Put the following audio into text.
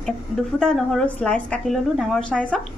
দুফুটা নহৰু শ্লাইচ কাটি ল'লোঁ ডাঙৰ চাইজত।